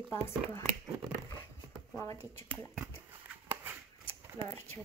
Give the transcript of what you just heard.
Pasqua. Uova di cioccolato. Allora ci